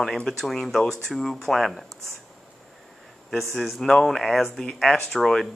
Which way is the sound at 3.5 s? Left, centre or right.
Centre.